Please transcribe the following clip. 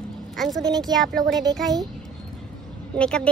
अंशु दी ने किया, आप लोगों ने देखा ही मेकअप।